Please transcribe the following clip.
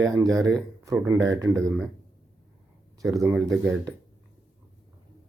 5-6 fruit ഉണ്ടായിട്ടുണ്ട് ഇതുമ്മേ, ചെറുതും വലുതൊക്കെ ആയിട്ട്.